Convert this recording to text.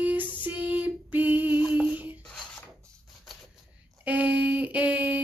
C, B, A, A.